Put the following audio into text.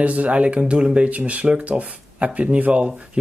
Is dus eigenlijk een doel een beetje mislukt of heb je het in ieder geval je